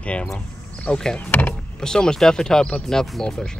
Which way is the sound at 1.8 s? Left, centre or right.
Centre.